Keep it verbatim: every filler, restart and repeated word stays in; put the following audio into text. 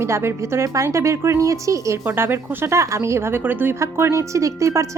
ডাবের ভেতরের পানিটা বের করে নিয়েছি। এরপর ডাবের খোসাটা আমি এভাবে করে দুই ভাগ করে নিচ্ছি, দেখতেই পারছেন।